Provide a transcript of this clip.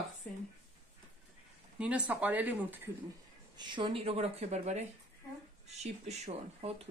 ახსენე. ნინოს საყვარელი მულტფილმი. შონი, როგორ აქვია ბარბარე? შიპ შონ, ხო თუ.